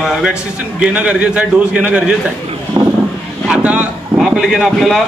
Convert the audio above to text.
Vaccination घेणं गरजेचं आहे, डोस घेणं गरजेचं आहे. आता महापालिकेनं आपल्याला.